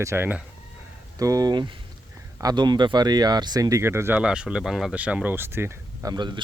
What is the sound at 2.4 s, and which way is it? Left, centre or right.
Speech, right.